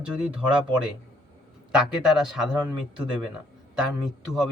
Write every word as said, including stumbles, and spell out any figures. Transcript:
যদি ধরা পড়ে, তাকে তারা সাধারণ মৃত্যু দেবে না, তার মৃত্যু হবে।